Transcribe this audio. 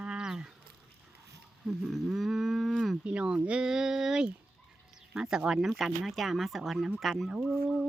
อื้อหือพี่น้องเอ้ย มาสะอ่อนนำกันเนาะจ้ามาสะอ่อนนำกันโอ้